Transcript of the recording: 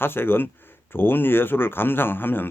사색은 좋은 예술을 감상하면서.